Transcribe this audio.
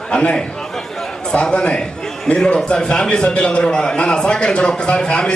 అన్నయ్య సాధనే, మీరు కూడా ఒకసారి ఫ్యామిలీ సభ్యులందరూ కూడా నన్ను సహకరించడం ఒక్కసారి ఫ్యామిలీ.